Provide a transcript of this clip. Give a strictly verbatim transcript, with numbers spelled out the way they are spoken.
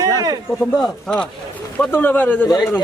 প্রথম দা। হ্যাঁ, প্রথম।